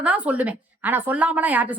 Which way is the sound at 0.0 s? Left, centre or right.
Centre.